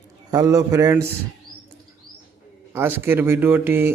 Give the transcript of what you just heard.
Hello friends, আজকের ভিডিওটি।